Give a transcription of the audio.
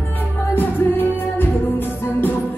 Монеты я видел инстинктов.